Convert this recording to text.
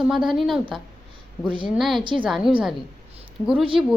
समाधानी नव्हता. गुरुजींना याची जाणीव झाली. गुरुजी.